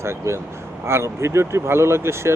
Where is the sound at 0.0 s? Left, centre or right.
Right.